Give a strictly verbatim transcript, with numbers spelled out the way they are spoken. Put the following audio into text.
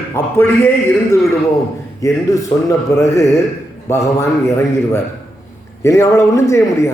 அப்படியே இருந்து விடுவோம் என்று சொன்ன பிறகு பகவான் இறங்கிடுவார். இனி அவளை ஒன்றும் செய்ய முடியாது.